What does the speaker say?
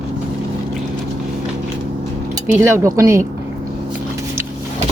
ปีที่แล้วดกกว่านี้